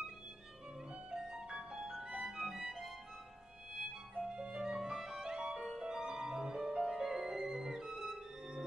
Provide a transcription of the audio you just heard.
(no speech)